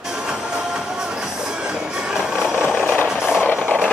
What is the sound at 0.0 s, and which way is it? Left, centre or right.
Music, centre.